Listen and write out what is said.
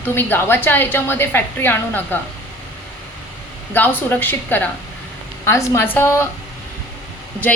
तुम्ही गावाच्या ह्याच्यामध्ये फॅक्टरी आणू नका, गाव सुरक्षित करा. आज माझा.